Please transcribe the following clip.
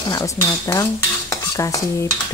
Nek wis matang dikasih.